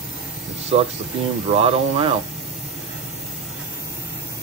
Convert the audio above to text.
It sucks the fumes right on out.